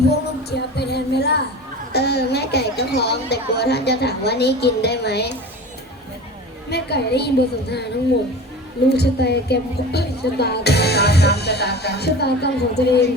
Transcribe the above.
พวกลูกเจี๊ยบไปแทนไหมล่ะ เออ แม่ไก่ก็พร้อม แต่กลัวท่านจะถามว่านี่กินได้ไหม แม่ไก่ได้ยินบทสนทนาทั้งหมด รู้ชะตากรรมชะตา ชะตากรรมชะตากรรม ชะตากรรมของตัวเอง